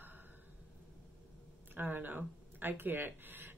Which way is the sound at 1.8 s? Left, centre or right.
Right.